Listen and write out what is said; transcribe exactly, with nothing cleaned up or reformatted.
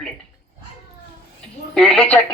Idli chutney.